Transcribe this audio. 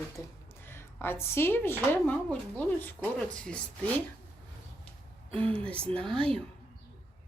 А ці вже, мабуть, будуть скоро цвісти. Не знаю.